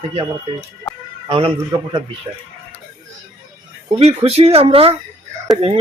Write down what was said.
থেকে আমরা পেয়েছি। আমার নাম দুর্গাপ্রসাদ বিশ্বাস। খুবই খুশি আমরা।